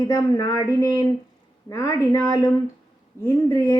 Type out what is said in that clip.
நாடினேன். நாடினாலும் இன்று.